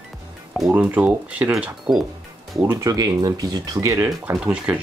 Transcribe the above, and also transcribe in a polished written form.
오른쪽 실을 잡고 오른쪽에 있는 비즈 두 개를 관통시켜.